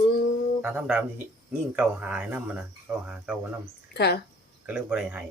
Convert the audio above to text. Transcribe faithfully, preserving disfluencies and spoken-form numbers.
ม ตามธรรมดามันสิยิงเก้าหาให้นำมันนะเก้าหาเก้านำ ค่ะ ก็เลยบ่ได้ให้